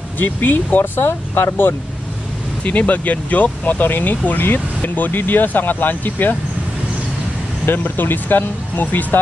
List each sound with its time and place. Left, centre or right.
0.2 s speech: left
2.6 s speech: left
7.6 s speech: left